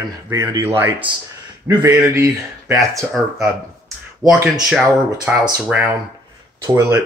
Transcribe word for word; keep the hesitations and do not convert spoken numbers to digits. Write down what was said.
Vanity lights, new vanity, bath, or, uh, walk-in shower with tile surround, toilet.